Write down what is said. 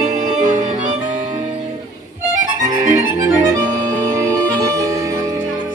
(no speech)